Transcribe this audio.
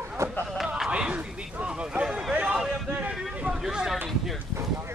I usually lead from about here. You're starting here.